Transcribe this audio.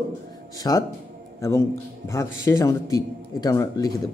7 এবং ভাগ শেষ আমাদের 3, এটা আমরা লিখে দেব।